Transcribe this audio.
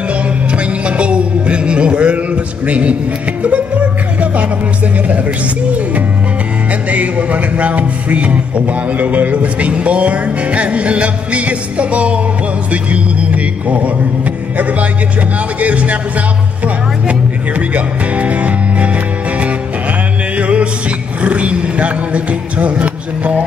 Long time ago when the world was green, there were more kind of animals than you've ever seen. And they were running round free while the world was being born. And the loveliest of all was the unicorn. Everybody get your alligator snappers out front. And here we go. And you'll see green alligators and more.